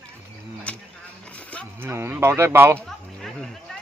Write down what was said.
เบาได้เบา